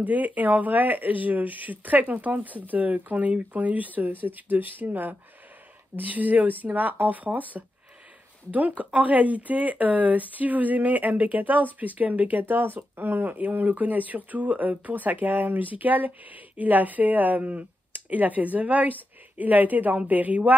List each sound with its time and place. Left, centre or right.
0.0 s speech: right